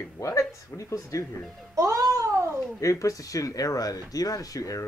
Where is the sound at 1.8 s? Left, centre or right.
Right.